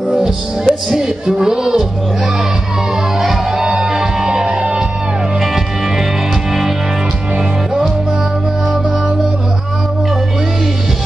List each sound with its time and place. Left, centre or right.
0.2 s music: centre
3.2 s music: centre; by 4.8 s right